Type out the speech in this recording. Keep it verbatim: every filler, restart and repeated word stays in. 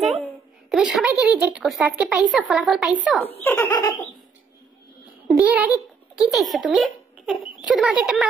তুমি সবাইকে রিজেক্ট করছো, আজকে পাইছো ফলাফল পাইছো? বিয়ের আগে কি চাইছো তুমি? শুধুমাত্র একটা।